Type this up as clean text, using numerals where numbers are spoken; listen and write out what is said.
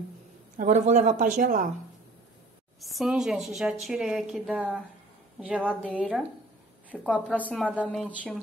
Agora eu vou levar pra gelar. Sim, gente, já tirei aqui da geladeira. Ficou aproximadamente